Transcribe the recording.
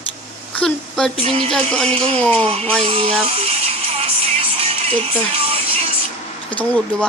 ขึ้นไปเป็นอย่างนี้ได้ก็อันนี้ก็งอมาอย่างนี้ครับ จะต้องหลุดด้วยวะ